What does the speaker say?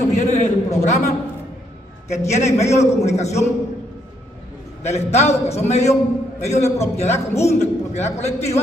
Viene el programa que tiene medios de comunicación del Estado, que son medios de propiedad común, de propiedad colectiva.